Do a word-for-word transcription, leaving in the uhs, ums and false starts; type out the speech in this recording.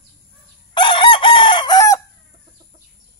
(no speech)